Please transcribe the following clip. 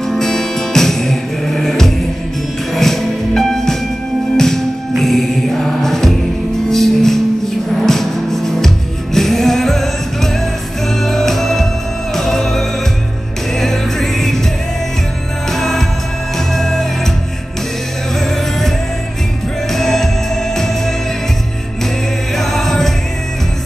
Never-ending praise. May our incense rise. Let us bless the Lord every day and night. Never-ending praise. May our incense.